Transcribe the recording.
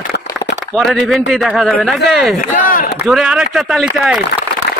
পরের ইভেন্টেই দেখা যাবে নাকি? জোরে আরেকটা তালি চাই।